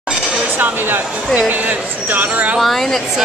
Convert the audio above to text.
You were telling me that you're taking his daughter out. Wine at San